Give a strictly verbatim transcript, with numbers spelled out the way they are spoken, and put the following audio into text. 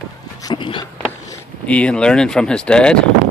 Ian learning from his dad.